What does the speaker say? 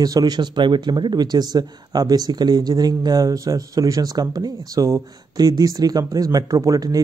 Solutions Private Limited, which is basically engineering solutions company. So these three companies, Metropolitan.